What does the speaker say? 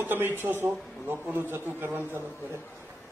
તમે ઈચ્છો છો લોકોનું જતું કરવાનું ચાલુ કરે.